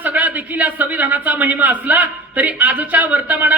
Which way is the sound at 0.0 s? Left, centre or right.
Right.